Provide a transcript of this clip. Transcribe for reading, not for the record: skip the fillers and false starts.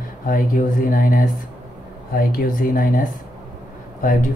iQOO Z9s, iQOO Z9s 5G.